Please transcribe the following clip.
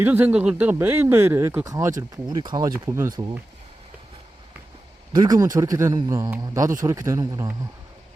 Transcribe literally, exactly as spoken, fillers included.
이런 생각을 내가 매일매일 해. 그 강아지를 보- 우리 강아지 보면서 늙으면 저렇게 되는구나. 나도 저렇게 되는구나.